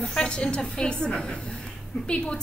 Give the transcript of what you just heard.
Fresh interface. People.